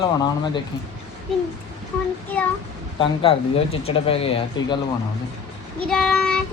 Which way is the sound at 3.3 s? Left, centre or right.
Centre.